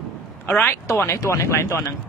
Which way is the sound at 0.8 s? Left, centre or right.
Left.